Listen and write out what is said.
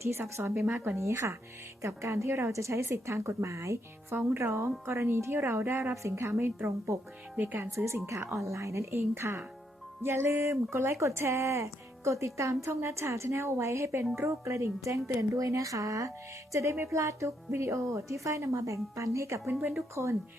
ที่ซับซ้อนไปมากกว่านี้ค่ะ กับการที่เราจะใช้สิทธิทางกฎหมาย ฟ้องร้องกรณีที่เราได้รับสินค้าไม่ตรงปก ในการซื้อสินค้าออนไลน์นั่นเองค่ะ อย่าลืมกดไลค์กดแชร์ กดติดตามช่องนัชชาชาแนลไว้ให้เป็นรูปกระดิ่งแจ้งเตือนด้วยนะคะ จะได้ไม่พลาดทุกวิดีโอที่ฝ้ายนำมาแบ่งปันให้กับเพื่อนๆทุกคน